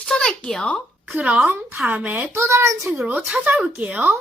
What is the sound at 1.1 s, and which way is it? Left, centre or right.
Speech, right.